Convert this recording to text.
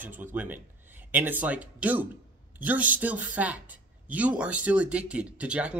With women. And it's like, dude, you're still fat. You are still addicted to jacking.